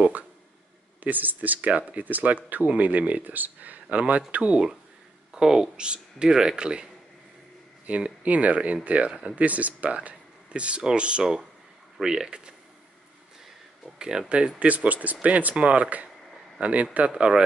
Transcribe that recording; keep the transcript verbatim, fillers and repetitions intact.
Look, this is this gap. It is like two millimeters, and my tool goes directly in inner in there, and this is bad. This is also reject. Okay, and this was this benchmark, and in that area.